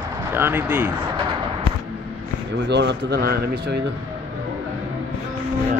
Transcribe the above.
Johnny D's. Here we're going up to the line. Let me show you the. Yeah.